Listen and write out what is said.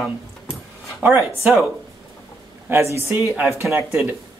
Alright, so as you see, I've connected